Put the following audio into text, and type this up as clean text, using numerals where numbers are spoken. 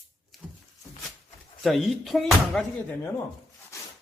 자, 이 통이 망가지게 되면은